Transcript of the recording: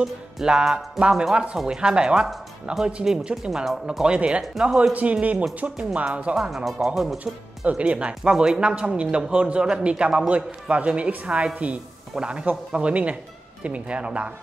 Là 30W so với 27W. Nó hơi chi ly một chút nhưng mà nó có như thế đấy. Nó hơi chi ly một chút nhưng mà rõ ràng là nó có hơn một chút ở cái điểm này. Và với 500.000 đồng hơn giữa Redmi K30 và Realme X2 thì nó có đáng hay không? Và với mình này thì mình thấy là nó đáng.